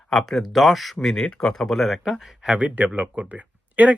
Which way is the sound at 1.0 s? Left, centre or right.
Centre.